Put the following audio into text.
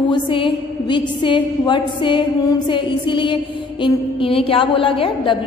Who से, विच से, what से, हुम से, इसीलिए इन्हें क्या बोला गया?